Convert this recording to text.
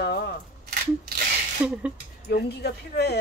용기가 필요해요.